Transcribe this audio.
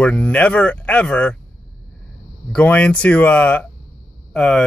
We're never, ever going to